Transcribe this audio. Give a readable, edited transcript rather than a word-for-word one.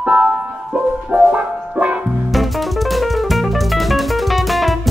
(no speech)